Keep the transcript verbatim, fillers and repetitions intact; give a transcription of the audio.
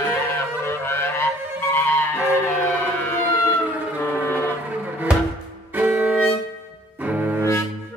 (no speech)